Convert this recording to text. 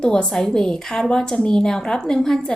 ตัว sideway คาดว่าจะมีแนวรับ